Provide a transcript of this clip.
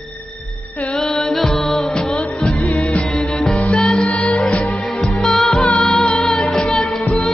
يا ناطرين التلج ما عاد بدكن.